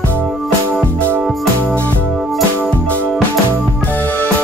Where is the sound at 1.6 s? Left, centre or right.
Left.